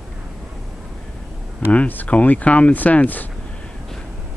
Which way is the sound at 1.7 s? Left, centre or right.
Left.